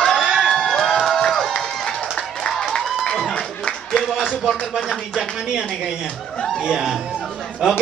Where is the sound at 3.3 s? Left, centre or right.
Left.